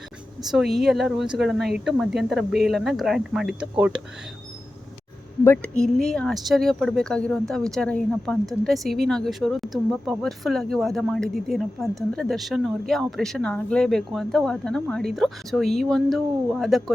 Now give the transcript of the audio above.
So ಈ ಎಲ್ಲ ರೂಲ್ಸ್ಗಳನ್ನು ಇಟ್ಟು ಮಧ್ಯಂತರ ಬೇಲನ್ನು ಗ್ರ್ಯಾಂಟ್ ಮಾಡಿತ್ತು ಕೋರ್ಟ್. ಬಟ್ ಇಲ್ಲಿ ಆಶ್ಚರ್ಯ ಪಡಬೇಕಾಗಿರುವಂಥ ವಿಚಾರ ಏನಪ್ಪ ಅಂತಂದರೆ, ಸಿ.ವಿ. ನಾಗೇಶ್ ಅವರು ತುಂಬ ಪವರ್ಫುಲ್ಲಾಗಿ ವಾದ ಮಾಡಿದ್ದೇನಪ್ಪ ಅಂತಂದರೆ, ದರ್ಶನ್ ಅವ್ರಿಗೆ ಆಪ್ರೇಷನ್ ಆಗಲೇಬೇಕು ಅಂತ ವಾದನ ಮಾಡಿದರು. ಸೊ ಈ ಒಂದು ವಾದಕ್ಕೋಸ್ಕರ.